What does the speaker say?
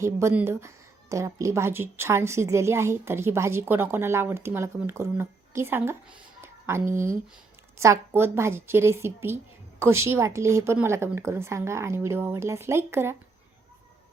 बंद. तर आपली भाजी छान शिजलेली आहे. तर ही भाजी कोणाकोणाला आवडती मला कमेंट करून नक्की सांगा. आणि चाकवत भाजीची रेसिपी कशी वाटली हे पण मला कमेंट करून सांगा. आणि व्हिडिओ आवडल्यास लाईक करा.